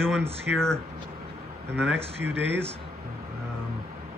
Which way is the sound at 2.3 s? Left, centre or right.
Right.